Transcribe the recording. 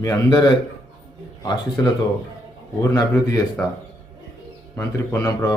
మీ అందరి ఆశీస్సులతో ఊరిని అభివృద్ధి చేస్తా. మంత్రి పొన్నం.